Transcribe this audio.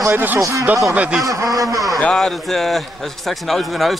Meters of dat nog net niet? Ja, als ik straks in de auto weer naar huis